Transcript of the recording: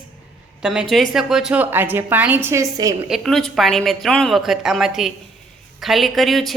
તમે જોઈ શકો છો, આ જે પાણી છે સેમ એટલું જ પાણી મેં 3 વખત આમાંથી ખાલી કર્યું છે.